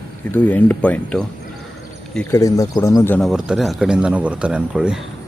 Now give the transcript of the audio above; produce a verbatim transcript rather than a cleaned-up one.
ಇದು end point. ಈ ಕಡೆಯಿಂದ ಕೂಡ ಜನ ಬರ್ತಾರೆ, ಆ ಕಡೆಯಿಂದನೂ ಬರ್ತಾರೆ ಅಂದ್ಕೊಳ್ಳಿ.